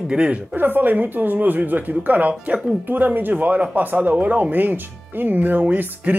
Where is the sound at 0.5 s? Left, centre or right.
Right.